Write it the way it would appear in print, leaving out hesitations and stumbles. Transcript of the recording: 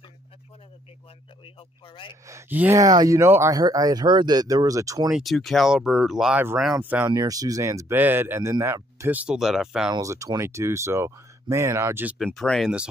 That's one of the big ones that we hope for, right? Yeah, you know, I had heard that there was a 22 caliber live round found near Suzanne's bed, and then that pistol that I found was a 22. So, man, I've just been praying this